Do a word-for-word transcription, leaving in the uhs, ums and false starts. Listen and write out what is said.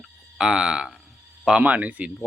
อ่า ปามาในศีล